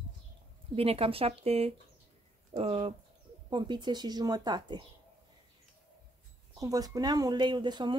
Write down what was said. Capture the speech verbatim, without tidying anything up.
Vine cam șapte uh, pompițe și jumătate. Cum vă spuneam, uleiul de somon.